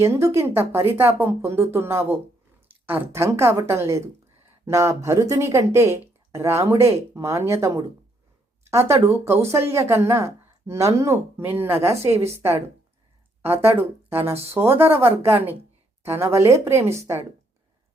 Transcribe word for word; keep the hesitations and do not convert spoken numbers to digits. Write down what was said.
ఎందుకింత పరితాపం పొందుతున్నావో అర్థం కావటం లేదు. నా భరతుని కంటే రాముడే మాన్యతముడు. అతడు కౌసల్య కన్నా నన్ను మిన్నగా సేవిస్తాడు. అతడు తన సోదర వర్గాన్ని తనవలే ప్రేమిస్తాడు.